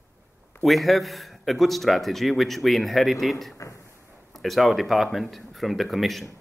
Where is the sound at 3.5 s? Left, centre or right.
Left.